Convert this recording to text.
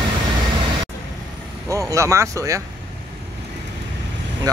Oh, nggak masuk ya. Nggak.